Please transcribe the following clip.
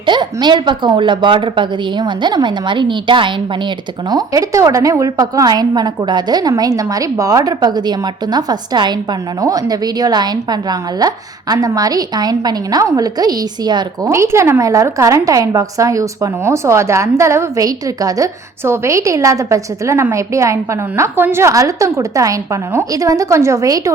மேல் பக்கம் உள்ள பார்டர் பகுதியையும் வந்து நம்ம இந்த மாதிரி நீட்டாக அயன் பண்ணி எடுத்துக்கணும். எடுத்த உடனே உள் பக்கம் அயன் பண்ணக்கூடாது. நம்ம இந்த மாதிரி பார்டர் பகுதியை மட்டும்தான் ஃபஸ்ட்டு அயன் பண்ணணும். இந்த வீடியோவில் அயன் பண்ணுறாங்கல்ல, அந்த மாதிரி அயன் பண்ணிங்கன்னா உங்களுக்கு ஈஸியாக இருக்கும். வீட்டில் நம்ம எல்லோரும் current iron box தான் யூஸ் பண்ணுவோம். ஸோ அது அந்த அளவு வெயிட் இருக்காது. ஸோ வெயிட் இல்லாத பட்சத்தில் நம்ம எப்படி அயன் பண்ணணும்னா கொஞ்சம் அழுத்தம் கொடுத்து அயன் பண்ணணும். இது வந்து கொஞ்சம் வெயிட்.